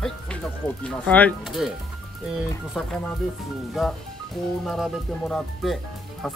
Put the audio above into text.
はい、それじゃあここ置きますので、魚ですが、こう並べてもらって、